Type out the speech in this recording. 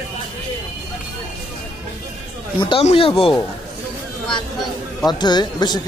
Tamo ya bo? Wathoi. Wathoi, bese.